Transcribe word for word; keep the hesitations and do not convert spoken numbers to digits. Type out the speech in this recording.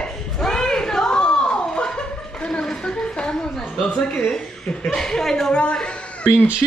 Hey, no! Tan a gusto que estábamos, man. Don't suck it in. I know, right? Pinche.